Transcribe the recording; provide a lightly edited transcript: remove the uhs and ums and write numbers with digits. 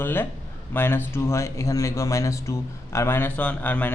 করলে -2 হয়, এখানে লিখবা -2, আর -1 আর মাইনাস।